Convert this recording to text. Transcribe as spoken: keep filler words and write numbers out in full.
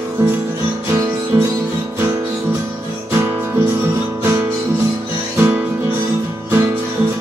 (no speech)